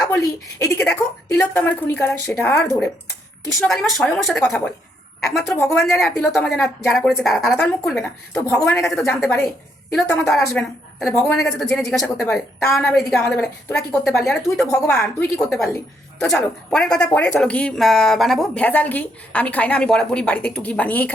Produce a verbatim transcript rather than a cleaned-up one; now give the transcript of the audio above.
বলি, এদিকে দেখো তিলোত্তমার খুনি কারা, সেটা আর ধরে কৃষ্ণকালীমা স্বয়ং ওর সাথে কথা বলে। একমাত্র ভগবান জানে আর তিলোত্তমা জানে, আর যারা করেছে তারা, তারা তো আর মুখ খুলবে না। তো ভগবানের কাছে তো জানতে পারে, তিলোত্তমা তো আর আসবে না, তাহলে ভগবানের কাছে তো জেনে জিজ্ঞাসা করতে পারে। তা না এদিকে আমাদের বলে তোরা কি করতে পারলি, আরে তুই তো ভগবান, তুই কি করতে পারলি? তো চলো পরের কথা পরে, চলো ঘি বানাবো, ভেজাল ঘি আমি খাই না, আমি বরাবরই বাড়িতে একটু ঘি বানিয়েই খাই।